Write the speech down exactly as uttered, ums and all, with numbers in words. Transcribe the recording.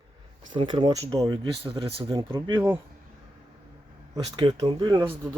Стан керма чудовий, двісті тридцять один пробігу. Ось такий автомобіль у нас.